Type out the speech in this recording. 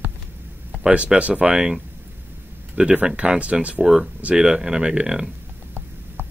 by specifying the different constants for zeta and omega n.